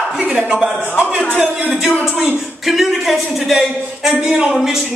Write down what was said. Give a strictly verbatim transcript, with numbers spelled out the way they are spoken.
Picking at nobody. I'm just telling you the difference between communication today and being on a mission.